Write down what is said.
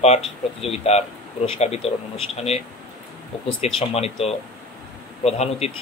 পাঠ প্রতিযোগিতার পুরস্কার বিতরণ অনুষ্ঠানে উপস্থিত সম্মানিত প্রধান অতিথি।